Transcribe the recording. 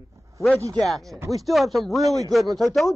Reggie Jackson. We still have some really good ones, so don't